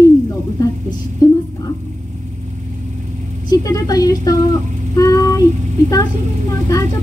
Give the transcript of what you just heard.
の歌って知ってますか？知ってるという人、はい、伊東市民の歌、ちょっ